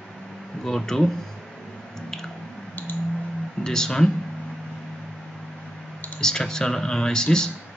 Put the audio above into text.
Go to this one, structural analysis.